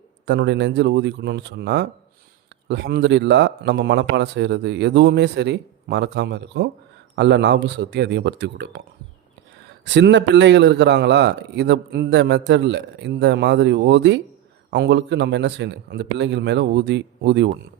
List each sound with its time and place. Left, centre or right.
0.3 s a man's voice: right
9.8 s a man's voice: right